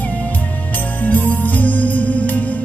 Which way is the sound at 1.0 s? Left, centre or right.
Left.